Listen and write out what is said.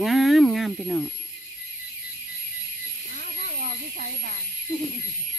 งามงามพี่น้อง อ้าวถ้าออกที่ใส่บาน